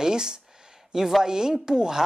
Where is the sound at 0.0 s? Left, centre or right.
Centre.